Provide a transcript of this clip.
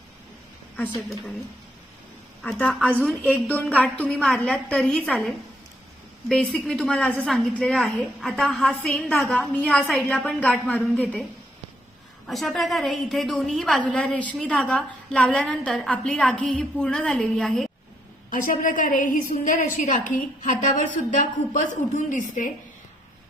अशा प्रकारे. आता अजून एक दोन गाठ तुम्ही मारल्यात तरीही चालेल. बेसिक मी तुम्हाला असं सांगितलेलं आहे. आता हा सेम धागा मी ह्या साईडला पण गाठ मारून घेते. अशा प्रकारे इथे दोन्ही बाजूला रेशमी धागा लावल्यानंतर आपली राखी ही पूर्ण झालेली आहे. अशा प्रकारे ही सुंदर अशी राखी हातावर सुद्धा खूपच उठून दिसते.